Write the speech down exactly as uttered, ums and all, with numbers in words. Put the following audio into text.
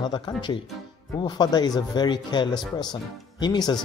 Another country. Bubu Fada is a very careless person. He misses.